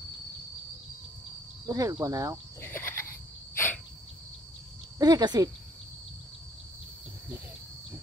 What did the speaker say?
Biết hết cả quần áo. Biết hết cả xịt.